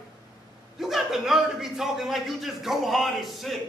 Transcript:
You got the nerve to be talking like you just go hard as shit.